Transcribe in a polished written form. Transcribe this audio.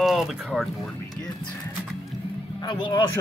All the cardboard we get. I will also